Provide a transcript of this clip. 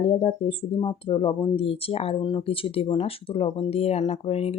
ডালিয়াটাতে শুধুমাত্র লবণ দিয়েছি, আর অন্য কিছু দেবো না, শুধু লবণ দিয়ে রান্না করে নিলে।